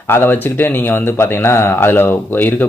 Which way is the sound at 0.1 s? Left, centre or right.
Left.